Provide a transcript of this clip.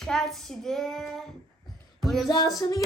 Chelsea'de İmzasını.